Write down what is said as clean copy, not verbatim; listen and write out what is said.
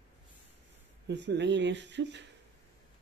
جبت معايا لاستيك.